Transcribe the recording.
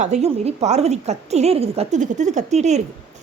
அதையும் மீறி பார்வதி கத்திட்டே இருக்குது, கத்துது கத்துது கத்திட்டே இருக்குது.